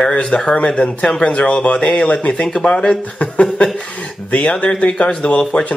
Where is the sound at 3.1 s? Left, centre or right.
Left.